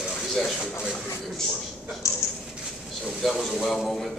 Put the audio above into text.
He's actually been playing pretty good for us. So that was a wow moment.